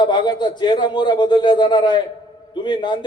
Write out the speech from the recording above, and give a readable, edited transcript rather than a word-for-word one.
भागाचा चेहरा मोहरा बदलला जाणार आहे. तुम्ही नांदेड.